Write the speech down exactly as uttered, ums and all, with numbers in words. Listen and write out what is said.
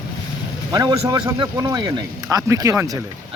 মানে ওই সবের সঙ্গে কোনো ইয়ে নেই। আপনি কি হন ছেলে?